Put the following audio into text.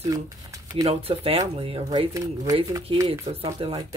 To, you know, to family or raising kids or something like that.